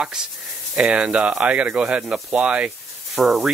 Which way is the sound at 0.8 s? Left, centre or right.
Right.